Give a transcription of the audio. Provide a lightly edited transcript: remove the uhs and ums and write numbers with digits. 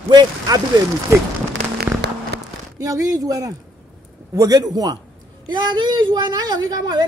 Wẹ a do a mistake. Iran ghi yu ẹre na. Wẹ ghe do khuan. Iran ghi yu ẹre na, iran ghi khama vbe